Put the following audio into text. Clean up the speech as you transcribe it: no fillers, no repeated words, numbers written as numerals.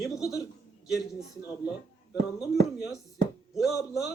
Niye bu kadar gerginsin abla? Ben anlamıyorum ya sizi. Bu abla.